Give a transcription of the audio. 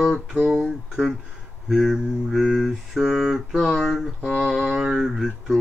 Ertrunken, himmlische dein Heiligtum.